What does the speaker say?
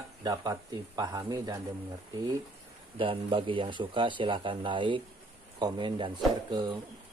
Dapat dipahami dan dimengerti. Dan bagi yang suka silahkan like, komen, dan share ke.